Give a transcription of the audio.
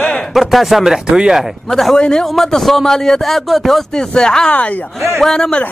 Bartaasaa madaxtooye ah. Madaxweynihii ummadda Soomaaliyeed aagood hoostii seexahaya waana madax.